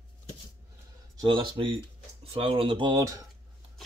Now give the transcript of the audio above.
So that's me flour on the board.